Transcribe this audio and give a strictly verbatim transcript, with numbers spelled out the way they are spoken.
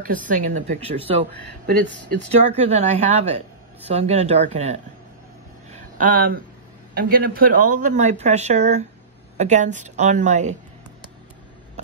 Darkest thing in the picture. So, but it's, it's darker than I have it. So I'm gonna darken it. Um, I'm gonna put all of my pressure against on my